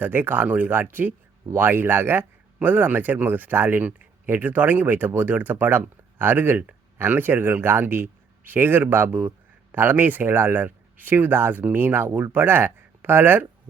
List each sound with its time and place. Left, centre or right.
0.0 s a man's voice: right